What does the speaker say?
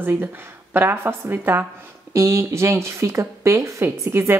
Cozida para facilitar. E, gente, fica perfeito. Se quiser